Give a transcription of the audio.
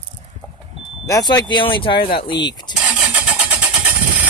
That's like the only tire that leaked.